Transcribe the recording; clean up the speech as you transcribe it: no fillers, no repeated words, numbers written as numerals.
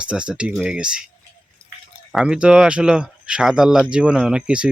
আস্তে আস্তে ঠিক হয়ে গেছি। আমি তো আসলে সাদ আল্লাহর জীবনে অনেক কিছুই।